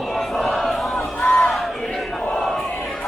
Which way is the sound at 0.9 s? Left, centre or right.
Left.